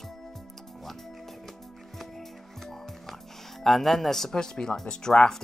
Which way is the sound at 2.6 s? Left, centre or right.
Centre.